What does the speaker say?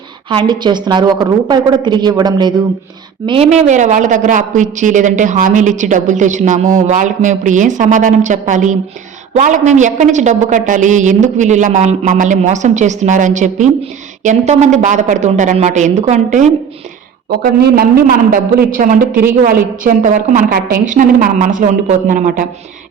Hand ఇచ్చేస్తున్నారు, ఒక రూపాయి కూడా తిరిగి ఇవ్వడం లేదు. మేమే వేరే వాళ్ళ దగ్గర అప్పు ఇచ్చి లేదంటే హామీలు ఇచ్చి డబ్బులు తెచ్చున్నాము, వాళ్ళకి మేము ఇప్పుడు ఏం సమాధానం చెప్పాలి, వాళ్ళకి మేము ఎక్కడి నుంచి డబ్బు కట్టాలి, ఎందుకు వీళ్ళు ఇలా మమ్మల్ని మోసం చేస్తున్నారు అని చెప్పి ఎంతోమంది బాధపడుతూ ఉంటారనమాట. ఎందుకంటే ఒకరిని నమ్మి మనం డబ్బులు ఇచ్చామంటే తిరిగి వాళ్ళు ఇచ్చేంత వరకు మనకు ఆ టెన్షన్ అనేది మన మనసులో ఉండిపోతుంది అనమాట.